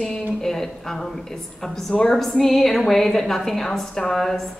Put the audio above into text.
It absorbs me in a way that nothing else does.